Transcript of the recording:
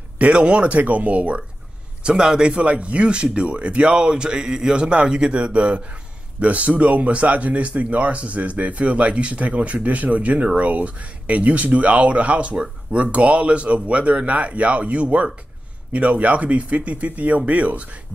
They don't want to take on more work. Sometimes they feel like you should do it. If y'all, you know, sometimes you get the pseudo misogynistic narcissist that feels like you should take on traditional gender roles and you should do all the housework, regardless of whether or not you work. You know, y'all could be 50-50 on bills.